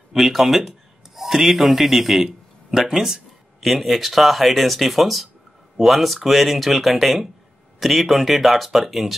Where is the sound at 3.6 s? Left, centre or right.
Centre.